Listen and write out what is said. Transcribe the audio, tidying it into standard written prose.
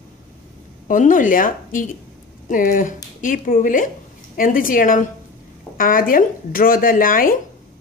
ഒന്നുമില്ല, ഈ പ്രൂവിൽ എന്ത് ചെയ്യണം? ആദ്യം draw the line.